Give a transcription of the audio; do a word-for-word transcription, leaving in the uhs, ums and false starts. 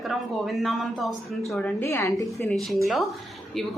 చక్రం గోవిందనామంతో వస్తుంది చూడండి, యాంటిక్ ఫినిషింగ్లో. ఇవి.